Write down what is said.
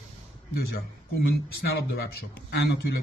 Dus ja, komen snel op de webshop. En natuurlijk.